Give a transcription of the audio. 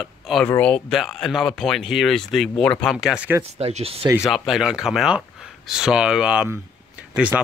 Overall, another point here is the water pump gaskets. They just seize up, they don't come out. So there's nothing.